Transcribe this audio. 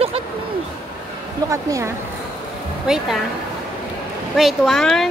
Look at me. Look at me, ah. Wait, ah. Wait, one.